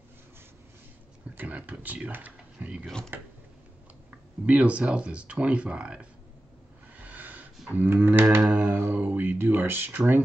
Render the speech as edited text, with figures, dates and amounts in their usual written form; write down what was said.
Where can I put you? There you go. Beetle's health is 25. Now we do our strength.